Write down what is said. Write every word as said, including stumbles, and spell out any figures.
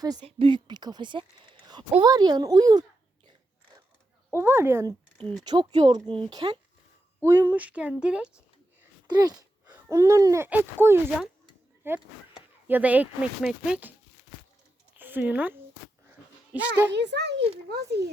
Kafese, büyük bir kafese. O var ya hani uyur. O var ya hani çok yorgunken, uyumuşken direkt direkt onun önüne et koyacaksın hep ya da ekmek mekmek suyuna. İşte Ya insan gibi nasıl?